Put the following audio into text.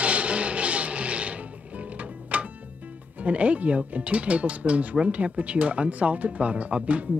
An egg yolk and 2 tablespoons room temperature unsalted butter are beaten